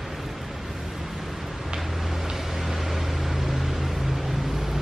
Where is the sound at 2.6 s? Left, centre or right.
Centre.